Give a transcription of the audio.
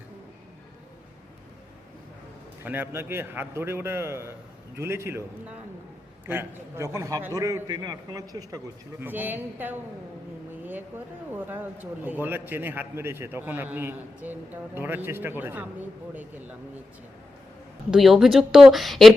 মানে আপনাকে হাত ধরে ওরা ঝুলেছিল? না না। ওই যখন হাত ধরে ট্রেনে আটকানোর চেষ্টা করছিল তখন? চেনটাও ইয়ে করে ওরা চলে ও গলার চেনে হাত মেরেছে, তখন আপনি হ্যাঁ, চেনটা ওরা নিয়ে ধরার চেষ্টা করেছেন? নিল, আমি পড়ে গেলাম নিচে। দুই অভিযুক্ত এর।